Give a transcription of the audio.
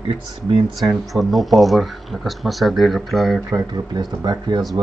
It's been sent for no power. The customer said they try to replace the battery as well.